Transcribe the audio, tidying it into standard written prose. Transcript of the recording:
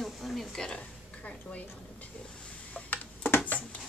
Let me get a current weight on him too. Sometimes.